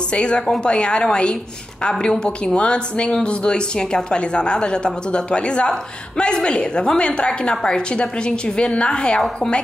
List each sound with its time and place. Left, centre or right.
0.1 s a woman's voice: left